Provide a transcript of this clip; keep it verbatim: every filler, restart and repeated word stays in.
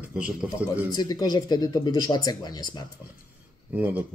Tylko że to w wtedy okolicy, tylko że wtedy to by wyszła cegła, nie smartfon. No dokładnie.